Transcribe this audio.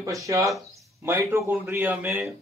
पश्चात माइटोकॉन्ड्रिया में।